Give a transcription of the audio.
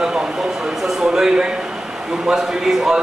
Compo. So it's a solo event. You must release all.